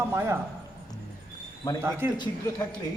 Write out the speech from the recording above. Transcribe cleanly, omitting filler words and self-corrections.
মায়া। মানে তাকে ছিদ্র থাকলেই।